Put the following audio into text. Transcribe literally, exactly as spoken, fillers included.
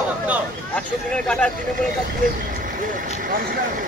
একশো দিনের কাটা তৃণমূলের কাছ।